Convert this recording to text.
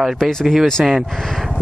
Basically, he was saying.